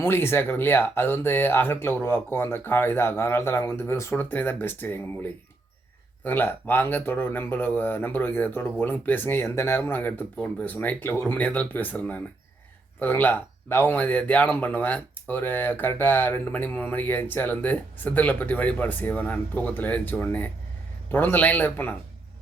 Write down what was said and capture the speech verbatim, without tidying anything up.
மூலிகை சேர்க்குறோம் இல்லையா, அது வந்து அகட்டில் உருவாக்கும், அந்த கா இதாகும். அதனால தான் நாங்கள் வந்து வெறும் சுடத்தண்ணி தான் பெஸ்ட்டு எங்கள் மூலிகை. சரிங்களா? வாங்க, தொடர்பு நம்பர் நம்பர் வைக்கிற தொடர்பு கொள்ளுங்க, பேசுங்க. எந்த நேரமும் நாங்கள் எடுத்து ஃபோன் பேசுவோம். நைட்டில் ஒரு மணி இருந்தாலும் பேசுகிறேன் நான். புரியுதுங்களா? தவம் தியானம் பண்ணுவேன். ஒரு கரெக்டாக ரெண்டு மணி மூணு மணிக்கு எழுந்துச்சி அதில் வந்து சித்தர்களை பற்றி வழிபாடு செய்வேன் நான். தூக்கத்தில் எழுந்திரிச்ச உடனே தொடர்ந்து லைனில் இருப்பேன் நான்.